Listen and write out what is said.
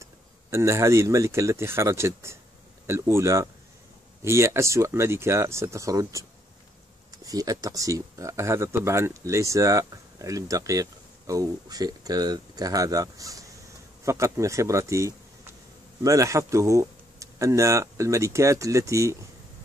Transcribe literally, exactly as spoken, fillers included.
أن هذه الملكة التي خرجت الأولى هي أسوأ ملكة ستخرج في التقسيم. هذا طبعا ليس علم دقيق أو شيء كهذا، فقط من خبرتي ما لاحظته أن الملكات التي.